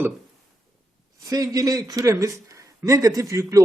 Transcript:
Sevgili küremiz negatif yüklü.